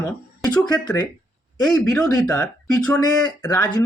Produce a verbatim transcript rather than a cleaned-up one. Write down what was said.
কিছু ক্ষেত্রে এই বিরোধিতার পিছনে রাজনৈতিক।